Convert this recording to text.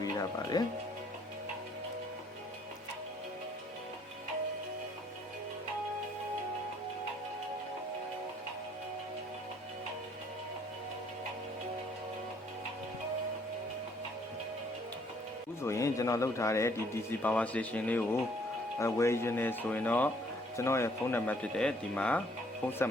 ပေးထားပါတယ်။ခုဆိုရင်ကျွန်တော်လုပ်ထားတဲ့ဒီ DC power station လေးကိုဝယ်ချင်တယ်ဆိုရင်တော့ကျွန်တော်ရဲ့ဖုန်းနံပါတ်ဖြစ်တဲ့ဒီမှာဖုန်းဆက်